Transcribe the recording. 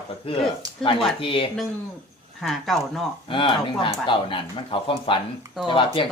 ก็คือบ้านเลขที่ 159เนาะ เออ เข้าความฝัน 159นั่นมันเข้าความฝัน แต่ว่าเพียง